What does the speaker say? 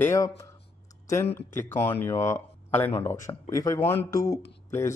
Layer, then click on your alignment option. If I want to place